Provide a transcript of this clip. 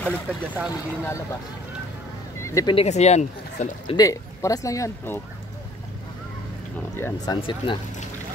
Baliktad dyan sa amin, hindi nalabas. Depende kasi yan. Hindi, paras lang yan. Oh. Oh, yan, sunset na.